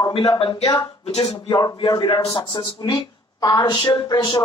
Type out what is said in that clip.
Formula बन गया, which is we have derived successfully. Partial pressure.